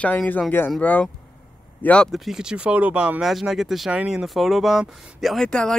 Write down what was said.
Shinies I'm getting, bro. Yup, the Pikachu photobomb. Imagine I get the shiny in the photobomb. Yo, hit that like.